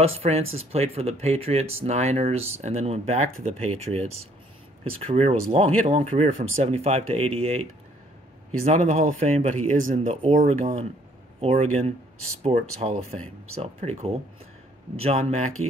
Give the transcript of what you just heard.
Russ Francis played for the Patriots, Niners, and then went back to the Patriots. His career was long. He had a long career from 75 to 88. He's not in the Hall of Fame, but he is in the Oregon Sports Hall of Fame. So, pretty cool. John Mackey.